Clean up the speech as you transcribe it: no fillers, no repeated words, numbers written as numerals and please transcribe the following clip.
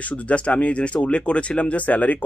শুধু জাস্ট আমি এই জিনিসটা উল্লেখ করেছিলাম যে স্যালারি।